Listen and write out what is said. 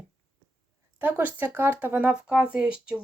Також ця карта, вона вказує, що